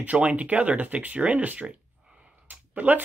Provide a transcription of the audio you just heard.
Join together to fix your industry. But let's